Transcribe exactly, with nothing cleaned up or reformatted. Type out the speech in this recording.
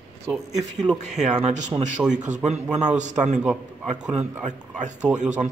So if you look here, and I just want to show you, because when, when I was standing up, I couldn't, I, I thought it was on.